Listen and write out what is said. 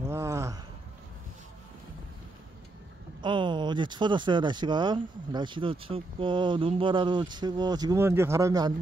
와. 이제 추워졌어요, 날씨가. 날씨도 춥고, 눈보라도 치고, 지금은 이제 바람이 안